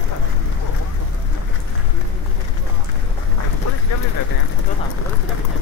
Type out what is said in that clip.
ここで調べればよくね。お父さん、ここで調べて。